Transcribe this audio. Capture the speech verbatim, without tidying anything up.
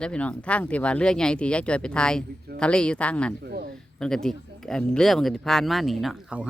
เด้อพี่น้องทางที่ว่าเรือใหญ่ที่ยายจอยไปทายทะเลอยู่ทางนั้น มันก็สิอันเรือมันก็สิผ่านมานี่เนาะเขา